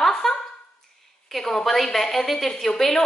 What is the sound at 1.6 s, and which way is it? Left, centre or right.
A woman's voice, centre.